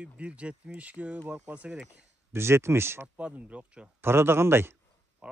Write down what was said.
1,70ке барып калса керек. 1,70. Тартпадым бирокчу. Порода кандай?